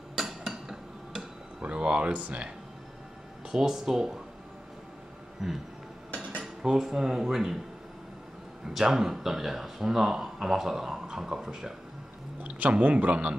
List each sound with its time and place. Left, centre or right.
0.2 s hammer: centre
1.6 s speech: right
3.5 s speech: centre
5.4 s speech: centre
6.1 s cutlery: right
6.4 s speech: centre
8.7 s speech: centre
12.4 s speech: right